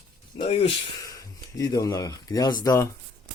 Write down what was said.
No już idą na gniazda.